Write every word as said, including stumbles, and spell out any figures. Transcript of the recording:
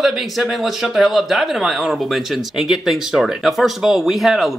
That being said, man, let's shut the hell up, dive into my honorable mentions, and get things started. Now, first of all, we had a